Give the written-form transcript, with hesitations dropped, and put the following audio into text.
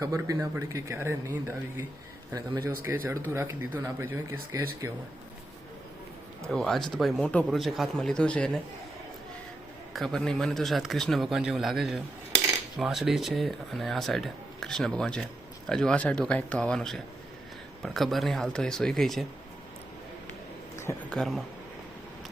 ખબર બી ના પડી કે ક્યારે નીંદ આવી ગઈ. અને તમે જો સ્કેચ અડધું રાખી દીધું ને આપણે જોઈએ કે સ્કેચ કેવો હોય. એવો આજે તો ભાઈ મોટો પ્રોજેક્ટ હાથમાં લીધો છે એને ખબર નહીં, મને તો શાયદ કૃષ્ણ ભગવાન જેવું લાગે છે. વાંસળી છે અને આ સાઈડ કૃષ્ણ ભગવાન છે. હજુ આ સાઈડ તો કંઈક તો આવવાનું છે, પણ ખબર નહીં, હાલ તો એ સૂઈ ગઈ છે ઘરમાં.